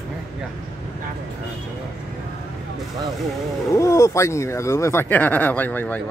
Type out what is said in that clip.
Ô, phanh mẹ gớm phanh phanh phanh phanh.